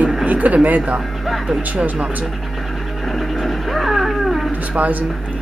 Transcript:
He could have made that, but he chose not to. Despise him.